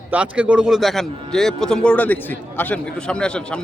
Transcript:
তো আজকে গরুগুলো দেখান, যে প্রথম গরুটা দেখছি, আসেন একটু সামনে আসেন, সামনে।